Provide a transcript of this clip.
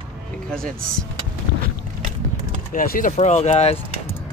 Because it's... Yeah, she's a pro, guys.